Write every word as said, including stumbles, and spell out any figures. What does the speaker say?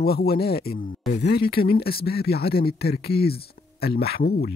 وهو نائم. ذلك من أسباب عدم التركيز المحمول.